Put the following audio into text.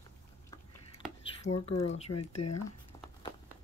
There's four girls right there.